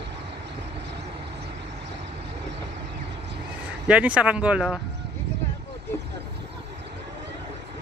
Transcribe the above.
Yan yung saranggola.